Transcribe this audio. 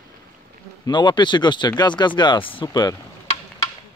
No łapiecie gościa, gaz, gaz, gaz, super.